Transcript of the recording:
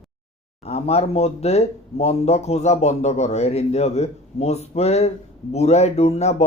আমার মধ্যে মন্দ খোঁজা বন্ধ করো, এর হিন্দি হবে মুঝ পর বুরাই ढूंढना।